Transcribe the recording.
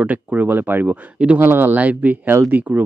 Protect kuribole paribo. Etu khan laga life bi healthy kuribo.